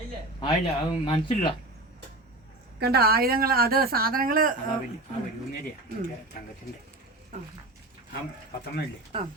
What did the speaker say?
ആയില്ല, അത് മനസ്സില്ല. കണ്ട ആയുധങ്ങൾ, അത് സാധനങ്ങള്. ആ വലിയ തങ്കത്തിന്റെ ആ 10 എണ്ണമില്ലേ? ആ.